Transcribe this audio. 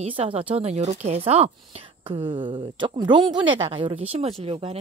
있어서 저는 이렇게 해서 그 조금 롱분에다가 이렇게 심어주려고 하는.